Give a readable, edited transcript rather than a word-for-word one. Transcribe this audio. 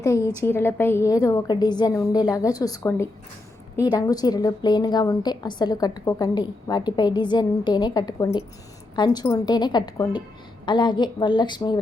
అయితే ఈ చీరలపై ఏదో ఒక డిజైన్ ఉండేలాగా చూసుకోండి. ఈ రంగు చీరలు ప్లెయిన్గా ఉంటే అస్సలు కట్టుకోకండి. వాటిపై డిజైన్ ఉంటేనే కట్టుకోండి. అంచు ఉంటేనే కట్టుకోండి. అలాగే వరలక్ష్మి.